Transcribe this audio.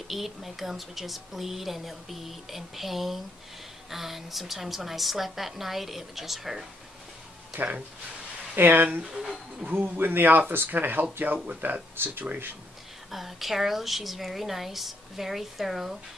Eat, my gums would just bleed and it would be in pain. And sometimes when I slept at night, it would just hurt. Okay. And who in the office kind of helped you out with that situation? Carol, she's very nice, very thorough.